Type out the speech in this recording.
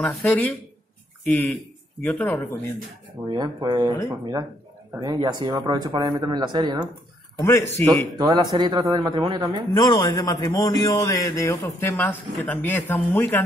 Una serie y yo te lo recomiendo. Muy bien, pues mira, está bien, y así yo me aprovecho para verme también la serie, ¿no? Hombre, sí. ¿Toda la serie trata del matrimonio también? No, no, es de matrimonio, de otros temas que también están muy